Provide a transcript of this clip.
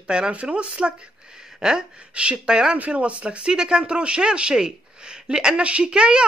الطيران فين وصلك؟ شي الطيران فين وصلك؟ السيدة كانت recherchée لأن الشكاية.